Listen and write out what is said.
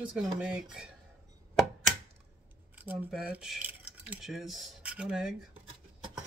Just gonna make one batch, which is one egg.